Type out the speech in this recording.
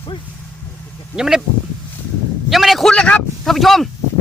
ยังไม่ได้ขุดเลยครับท่านผู้ชม